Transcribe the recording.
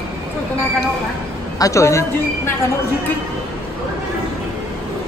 Ai chổi gì? Nakano Yuki.